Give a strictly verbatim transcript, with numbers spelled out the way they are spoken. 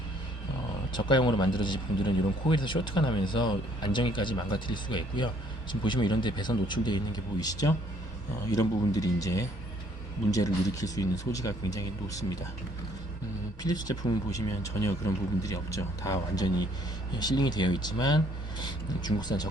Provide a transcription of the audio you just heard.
어, 저가형으로 만들어진 제품들은 이런 코일에서 쇼트가 나면서 안전기까지 망가뜨릴 수가 있고요. 지금 보시면 이런 데 배선 노출되어 있는 게 보이시죠? 어, 이런 부분들이 이제 문제를 일으킬 수 있는 소지가 굉장히 높습니다. 음, 필립스 제품은 보시면 전혀 그런 부분들이 없죠. 다 완전히 실링이 되어 있지만 중국산.